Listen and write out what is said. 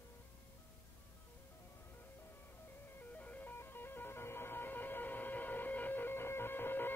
(no speech)